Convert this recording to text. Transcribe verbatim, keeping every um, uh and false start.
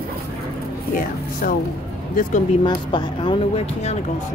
Yeah, so this gonna be my spot. I don't know where Kiana gonna sleep.